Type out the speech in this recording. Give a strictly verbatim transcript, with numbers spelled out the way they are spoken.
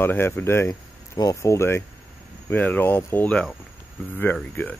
About a half a day, well, a full day, we had it all pulled out. Very good.